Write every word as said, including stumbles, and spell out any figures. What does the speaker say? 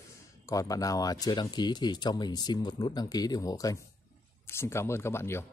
Còn bạn nào chưa đăng ký thì cho mình xin một nút đăng ký để ủng hộ kênh. Xin cảm ơn các bạn nhiều.